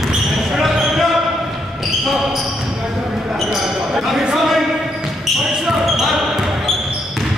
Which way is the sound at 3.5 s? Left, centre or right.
Centre.